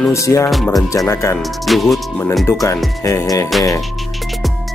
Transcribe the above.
Manusia merencanakan, Luhut menentukan. Hehehe.